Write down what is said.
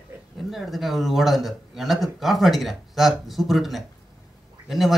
என்ன எடுத்துக்க ஒரு ஓடாதுன்றார். எனக்கு கான்ஃபிடன்ட் அடிக்கிறேன் சார், இது சூப்பர் ஹிட்டுன்னு. என்ன மாதிரி.